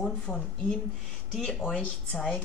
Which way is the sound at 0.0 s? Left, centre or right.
Centre.